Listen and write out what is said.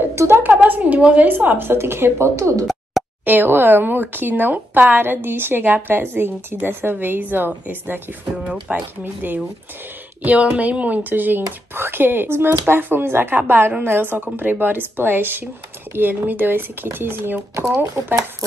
Tudo acaba assim, de uma vez só, a pessoa tem que repor tudo. Eu amo que não para de chegar presente. Dessa vez, ó, esse daqui foi o meu pai que me deu. E eu amei muito, gente, porque os meus perfumes acabaram, né? Eu só comprei Body Splash e ele me deu esse kitzinho com o perfume.